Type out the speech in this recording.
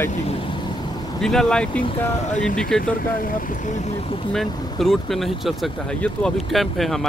Lighting है, बिना lighting का इंडिकेटर का यहाँ पे कोई भी इक्विपमेंट रोड पे नहीं चल सकता है। ये तो अभी कैंप है हमारा।